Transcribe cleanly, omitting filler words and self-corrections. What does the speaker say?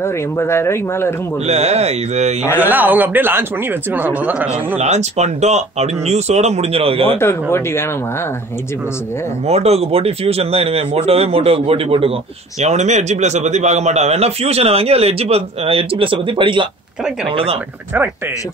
ஒரு 80,000 ரூபாய்க்கு மேல இருக்கும் போல. இல்ல இது அதெல்லாம் அவங்க அப்படியே லான்ச் பண்ணி வச்சுக்கணும், அவ்வளவுதான். லான்ச் பண்ணிட்டோம் அப்படின்னு நியூஸோட முடிஞ்சிடும். அதுக்கு மோட்டோக்கு போட்டி வேணாமா? எட்ஜ் பிளஸ்க்கு மோட்டோக்கு போட்டி ஃபியூஷன் தான். இனிமே மோட்டோவே மோட்டோக்கு போட்டி போட்டுக்கும். எவனுமே எட்ஜ் பிளஸ் பத்தி பார்க்க மாட்டான். வேணா ஃபியூஷனை வாங்கி அதுல எட்ஜ் பிளஸ் பத்தி படிக்கலாம். கரெக்ட். அவ்வளவுதான். கரெக்ட்.